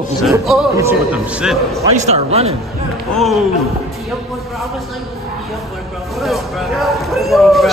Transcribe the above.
Set. With them set. Why you start running? Oh.